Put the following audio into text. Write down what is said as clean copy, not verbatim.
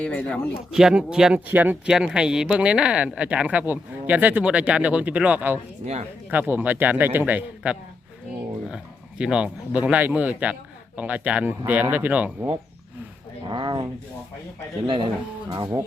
ไว้แล้วมัน เขียนให้เบิ้งในหน้าอาจารย์ครับผมเขียนใส่สมุดอาจารย์เดี๋ยวผมจะไปลอกเอา เนี่ย ครับผมอาจารย์ได้จังใดครับ โอ้ย พี่น้องเบิ้งไล่มือจากของอาจารย์แดงเลยพี่น้อง หก อ้าว เขียนได้เลยนะ56